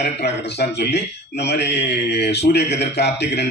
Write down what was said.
Director ஆகிறேன் சார்னு சொல்லி இந்த மாதிரி சூரிய கதிர் கார்த்திக் ரெண்டு.